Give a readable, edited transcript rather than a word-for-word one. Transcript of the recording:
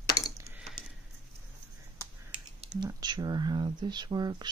Not sure how this works.